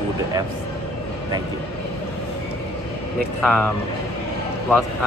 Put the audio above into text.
The apps. Thank you. Next time, what